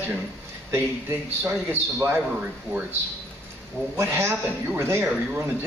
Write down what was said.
They started to get survivor reports. Well, what happened? You were there. You were on the